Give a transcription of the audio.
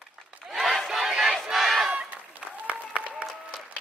よろしくお願いします。